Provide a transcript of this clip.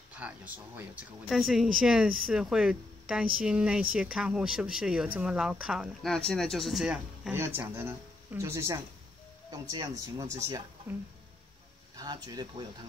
怕有时候会有这个问题。但是你现在是会担心那些看护是不是有这么牢靠呢？那现在就是这样，我要讲的呢，就是像用这样的情况之下，他绝对不会有贪。